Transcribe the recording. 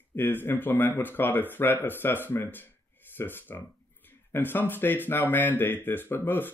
is implement what's called a threat assessment system. And some states now mandate this, but most